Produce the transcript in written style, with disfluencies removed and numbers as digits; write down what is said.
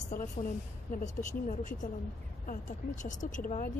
S telefonem, nebezpečným narušitelem, a tak mi často předvádí.